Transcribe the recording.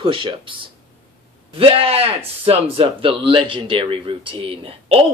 Push-ups. That sums up the legendary routine. All